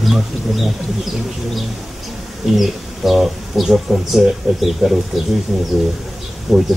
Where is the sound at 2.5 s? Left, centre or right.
Centre.